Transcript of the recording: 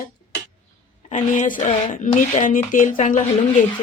आणि मीठ आणि तेल चांगलं हलवून घ्यायचं.